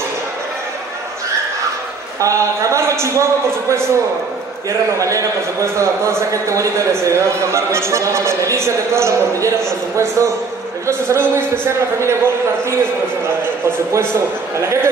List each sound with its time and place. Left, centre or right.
2.1 s a man's voice: right
13.7 s a man's voice: right